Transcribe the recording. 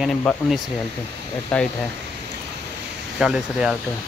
यानी 19 रियाल पे। ये टाइट है 40 रियाल पे।